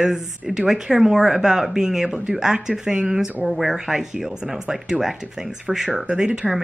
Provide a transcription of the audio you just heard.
Do I care more about being able to do active things or wear high heels? And I was like, do active things for sure. So they determined